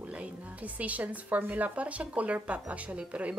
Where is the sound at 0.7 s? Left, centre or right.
Right.